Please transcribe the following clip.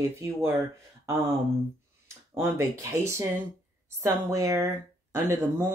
If you were on vacation somewhere under the moon.